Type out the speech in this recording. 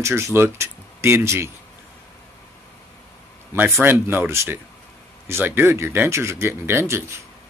Dentures looked dingy. My friend noticed it. He's like, dude, your dentures are getting dingy.